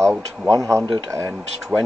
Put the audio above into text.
About 120.